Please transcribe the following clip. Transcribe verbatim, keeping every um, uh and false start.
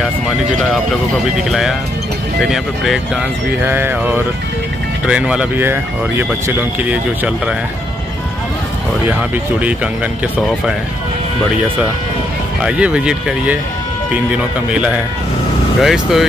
आसमानी झूला आप लोगों को भी दिखलाया। Then यहाँ पे ब्रेक डांस भी है और ट्रेन वाला भी है और ये बच्चे लोगों के लिए जो चल रहा है। और यहाँ भी चूड़ी कंगन के शॉप है बढ़िया सा। आइए विजिट करिए, तीन दिनों का मेला है गाइस। तो।